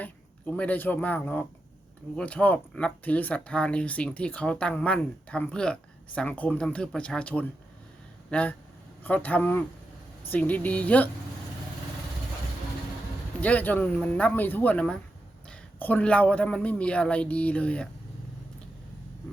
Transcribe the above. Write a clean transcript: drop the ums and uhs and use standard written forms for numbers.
กูไม่ได้ชอบมากหรอกกูก็ชอบนับถือศรัทธาในสิ่งที่เขาตั้งมั่นทำเพื่อสังคมทำเพื่อประชาชน นะเขาทำ สิ่งดีๆเยอะ เยอะจนมันนับไม่ถ้วนนะมั้ง คนเราถ้ามันไม่มีอะไรดีเลยอ่ะ